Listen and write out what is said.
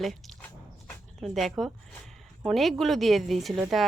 তো দেখো অনেকগুলো দিয়ে দিয়েছিল। তা।